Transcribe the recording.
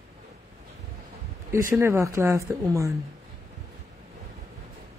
You should never class the woman.